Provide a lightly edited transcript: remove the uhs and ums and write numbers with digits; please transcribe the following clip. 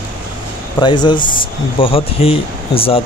Prices बहुत ही ज़्यादा।